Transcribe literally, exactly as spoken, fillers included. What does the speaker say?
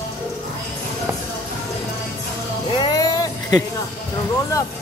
Yeah. To roll up.